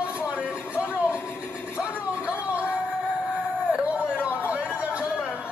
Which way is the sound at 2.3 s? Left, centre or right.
Centre.